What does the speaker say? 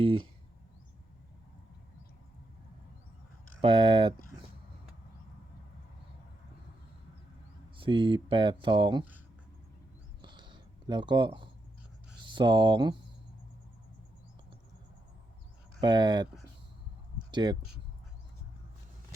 8 4 8 2 แล้วก็ 2 8 7